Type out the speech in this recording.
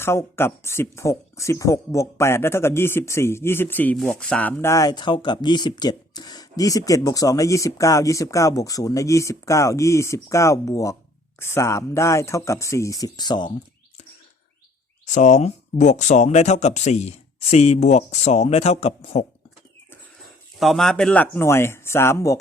ท่ากับ 16 16 บวก 8 ได้เท่ากับ 24 24 บวก 3 ได้เท่ากับ 27 27 บวก 2 ได้ 29 29 บวก 0 ได้ 29 29 บวก 3 ได้เท่ากับ 42 2 บวก 2 ได้เท่ากับ 4 4 บวก 2 ได้เท่ากับ 6 ต่อมาเป็นหลักหน่วย 3 บวก